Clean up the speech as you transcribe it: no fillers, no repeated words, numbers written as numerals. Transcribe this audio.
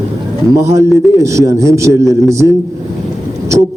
Mahallede yaşayan hemşerilerimizin çok